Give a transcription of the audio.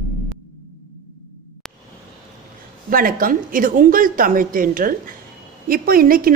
வணக்கம், இது உங்கள் தமிழ் தென்றல். இப்போ இன்னைக்கு